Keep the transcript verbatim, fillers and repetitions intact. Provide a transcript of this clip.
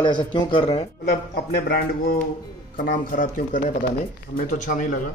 ऐसा क्यों कर रहे हैं, मतलब अपने ब्रांड को का नाम खराब क्यों कर रहे हैं पता नहीं, हमें तो अच्छा नहीं लगा।